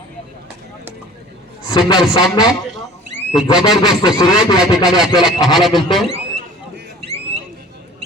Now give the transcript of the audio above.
सुंदर सामना, एक जबरदस्त सुरुवात या ठिकाणी आपल्याला पाहायला मिळते.